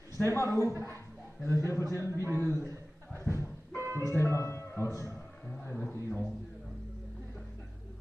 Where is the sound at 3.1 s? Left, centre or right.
Right.